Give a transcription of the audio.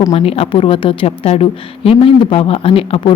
అని అపూర్వతో చెప్తాడు. ఏమైంది బావా అని అపూర్వ.